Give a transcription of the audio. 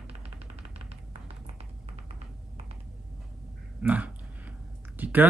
Nah, jika